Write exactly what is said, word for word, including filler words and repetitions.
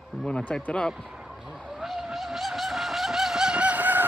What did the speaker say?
When I taped it up.